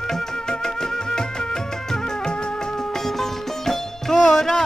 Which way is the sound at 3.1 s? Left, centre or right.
Centre.